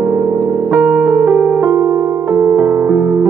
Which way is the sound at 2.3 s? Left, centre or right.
Right.